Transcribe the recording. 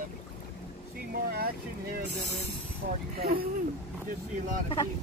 See more action here than in Party Park. You just see a lot of people.